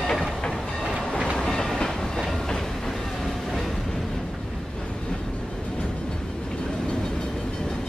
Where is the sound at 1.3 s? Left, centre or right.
Centre.